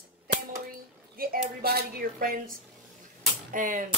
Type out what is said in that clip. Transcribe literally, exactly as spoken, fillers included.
family, get everybody, get your friends, and.